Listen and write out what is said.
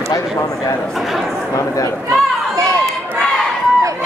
Fight with Mama and Dada. Mama and Dada.